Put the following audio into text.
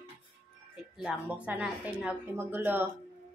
Wait lang, buksan natin. Huwag magulo.